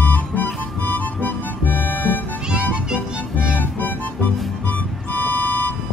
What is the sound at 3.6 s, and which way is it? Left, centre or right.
Music, left.